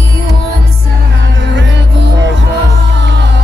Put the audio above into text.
Once I had a rebel heart.